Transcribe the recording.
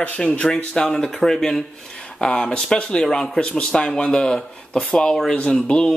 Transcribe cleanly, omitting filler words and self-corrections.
Refreshing drinks down in the Caribbean, especially around Christmas time when the flower is in bloom.